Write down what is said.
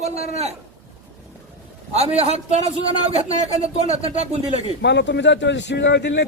बोलणार नाही. आम्ही हाकताना सुद्धा नाव घेत नाही, एखाद्या तोंडात टाकून दिलं की. मला तुम्ही जाते शिवी दिली नाही.